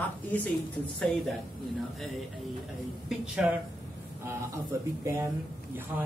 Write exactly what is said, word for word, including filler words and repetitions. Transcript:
Not easy to say that, you know, a, a, a picture uh, of a big band behind.